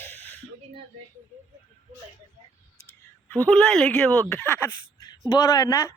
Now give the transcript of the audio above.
ফুলাই লেগে গাছ বড় হয় না।